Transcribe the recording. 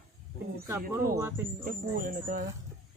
เป็นกับบ่รู้ว่าเป็น เจ้าปูเนี่ยนะตัว